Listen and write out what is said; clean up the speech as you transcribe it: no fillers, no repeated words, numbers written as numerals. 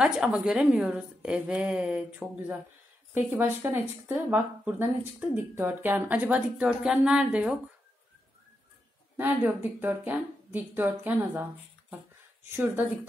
Aç ama göremiyoruz. Evet, çok güzel. Peki başka ne çıktı? Bak burada ne çıktı? Dikdörtgen. Acaba dikdörtgen nerede yok? Nerede yok dikdörtgen? Dikdörtgen Hazal. Bak şurada dikdörtgen.